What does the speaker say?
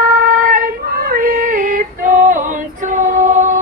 Muitong.